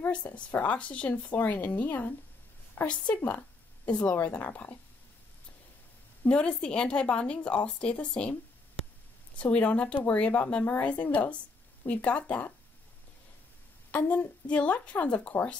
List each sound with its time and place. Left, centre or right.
0.0 s a woman's voice: left
3.8 s speech: left
6.2 s a woman's voice: centre
9.4 s speech: centre
13.9 s speech: left